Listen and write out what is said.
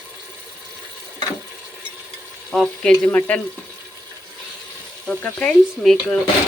Half KG mutton. Okay friends, మీకు.